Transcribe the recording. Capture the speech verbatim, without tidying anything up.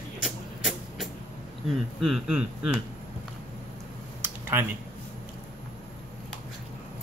Mm, mm, mm, mm. Tiny.